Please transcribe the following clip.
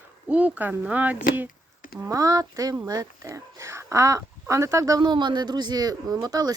У Канаді матимете. А не так давно в мене, друзі, моталися.